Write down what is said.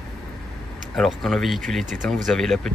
Alors quand le véhicule est éteint, vous avez la petite